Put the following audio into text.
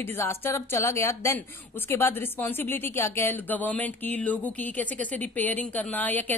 Disaster अब चला गया, then उसके बाद रिस्पॉन्सिबिलिटी क्या क्या है गवर्नमेंट की, लोगों की, कैसे कैसे रिपेयरिंग करना या।